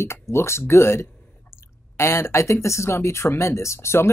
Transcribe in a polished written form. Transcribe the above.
Looks good, and I think this is going to be tremendous. So I'm